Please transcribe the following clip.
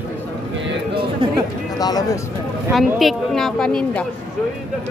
Antique na paninda.